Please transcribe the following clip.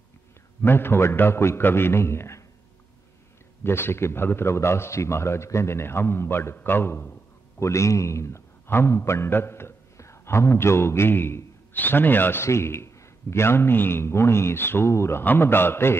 मैथों वड्डा कोई कवि नहीं है। जैसे कि भगत रविदास जी महाराज कहते ने, हम बड़ कव कुलीन, हम पंडित, हम जोगी सन्यासी, ज्ञानी गुणी सूर हम दाते।